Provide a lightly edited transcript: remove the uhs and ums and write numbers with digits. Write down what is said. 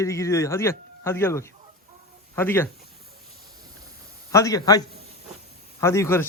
Giriyor. Hadi gel. Hadi gel bakayım. Hadi gel. Hadi gel. Haydi. Hadi yukarı.